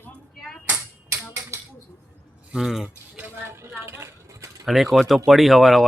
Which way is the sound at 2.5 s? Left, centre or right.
Centre.